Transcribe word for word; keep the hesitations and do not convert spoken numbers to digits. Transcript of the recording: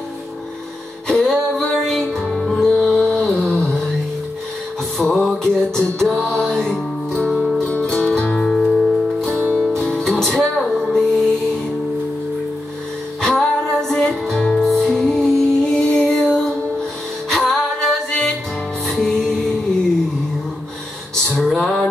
Every night I forget to die. And tell me, how does it feel? How does it feel? Surrounded.